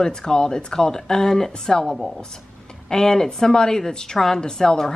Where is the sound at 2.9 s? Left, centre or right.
Left.